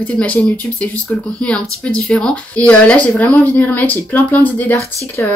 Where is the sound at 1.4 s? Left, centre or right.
Centre.